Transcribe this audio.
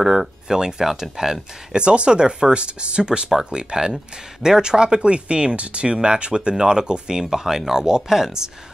Filling fountain pen. It's also their first super sparkly pen. They are tropically themed to match with the nautical theme behind Narwhal pens.